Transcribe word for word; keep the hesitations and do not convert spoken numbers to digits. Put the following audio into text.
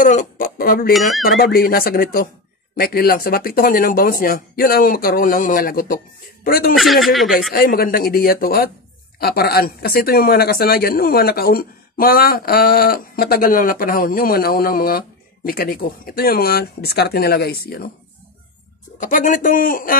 Probably, probably nasa ganito. Maikli lang. So, mapiktuhan din ang bounce niya, yun ang magkaroon ng mga lagotok. Pero itong sinashare ko guys, ay magandang ideya to at uh, paraan. Kasi ito yung mga nakasanayan ng mga nakaun, mga uh, matagal na na panahon, yung mga naunang mga mekaniko. Ito yung mga diskarte nila guys. Yan, oh. So, kapag ganitong uh,